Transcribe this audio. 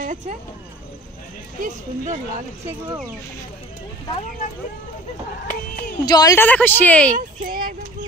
কি সুন্দর লাগছে গো, দারুণ লাগছে। জলটা দেখো সেই। সে একদম।